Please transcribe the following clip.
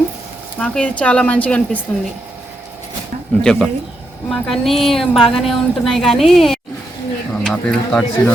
మాకు ఇది చాలా మంచిగా అనిపిస్తుంది. చెప్ప. మాకు అన్నీ బాగానే ఉంటున్నాయి కానీ. నా పేరు తాటి శ్రీనివాస్.